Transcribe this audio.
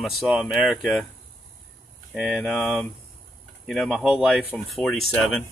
I saw America, and you know, my whole life, I'm 47.